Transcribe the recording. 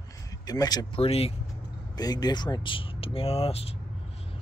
It makes a pretty big difference, to be honest.